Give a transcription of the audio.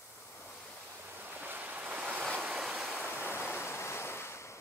(no speech)